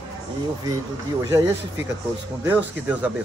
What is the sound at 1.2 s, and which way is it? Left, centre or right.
Speech, centre.